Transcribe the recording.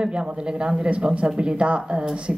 Abbiamo delle grandi responsabilità.